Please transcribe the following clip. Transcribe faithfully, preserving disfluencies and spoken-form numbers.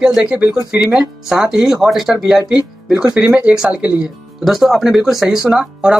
देखिए बिल्कुल फ्री में, साथ ही Hotstar V I P बिल्कुल फ्री में एक साल के लिए। तो दोस्तों आपने बिल्कुल सही सुना और।